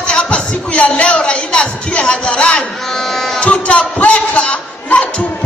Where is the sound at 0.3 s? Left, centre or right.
Left.